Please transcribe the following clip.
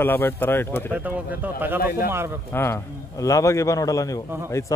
ಲಾಭ ಥರ ಇಟ್ಕೋತೀರಿ. ಹೋಗ್ತೈತೆ, ತಗೋಬೇಕು, ಮಾರಬೇಕು. ಹಾಂ, ಲಾಭ ಗೀಭ ನೋಡಲ್ಲ ನೀವು. 5,000.